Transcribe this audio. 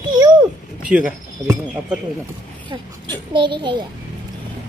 PU. PU का? अभी आपका तो है ना? हाँ, मेरी है ये।